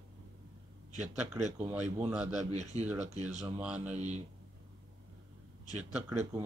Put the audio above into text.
چې ته کړې کوم عیبونه دا بیخي زړه کې زما نه وي، چې ته کړې کوم.